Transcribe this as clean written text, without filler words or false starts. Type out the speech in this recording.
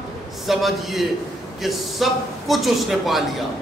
समझिए कि सब कुछ उसने पा लिया।